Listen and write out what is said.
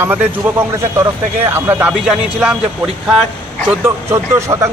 আমাদের যুব কংগ্রেসের তরফ থেকে আমরা দাবি জানিয়েছিলাম যে পরীক্ষায় 14%